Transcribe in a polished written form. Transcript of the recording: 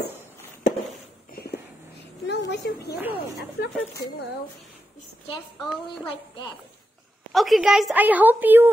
No, where's your pillow? That's not your pillow. It's just only like this. Okay, guys, I hope you